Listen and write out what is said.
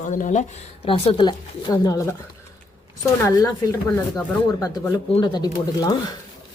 அதனால் ரசத்தில், அதனால தான். ஸோ நல்லா ஃபில்டர் பண்ணதுக்கப்புறம் ஒரு 10 பல்லு பூண்டை தட்டி போட்டுக்கலாம்.